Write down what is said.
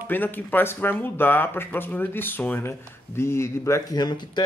Pena que parece que vai mudar para as próximas edições, né? De Black Hammer, que